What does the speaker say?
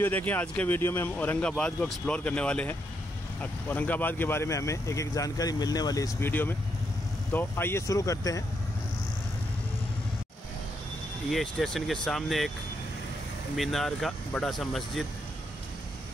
Video देखें। आज के वीडियो में हम औरंगाबाद को एक्सप्लोर करने वाले हैं। औरंगाबाद के बारे में हमें एक एक जानकारी मिलने वाली है इस वीडियो में, तो आइए शुरू करते हैं। ये स्टेशन के सामने एक मीनार का बड़ा सा मस्जिद।